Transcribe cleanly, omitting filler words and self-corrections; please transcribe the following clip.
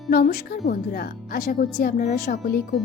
নমস্কার বন্ধুরা, আশা করছি আপনারা সকলেই খুব